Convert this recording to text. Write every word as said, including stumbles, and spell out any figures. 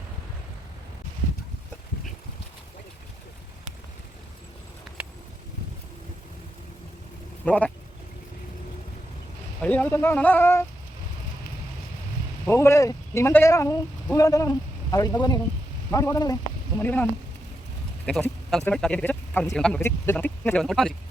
ಹಳ್ಳಿ ತಂದ ಹೋಗುಗಳೇ ನಿಮ್ಮಂತೆಯೇ ನಾನು ಹೂಗಳಂತೆ ನಾನು ಅರಳಿ ನಗುವ ನೀನು ಮಾಡಿ ಹೋದ ಮೇಲೆ ಸುಮ್ಮನಿರುವೆ ನಾನು.